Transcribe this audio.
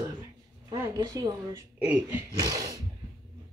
I guess he go first. 8.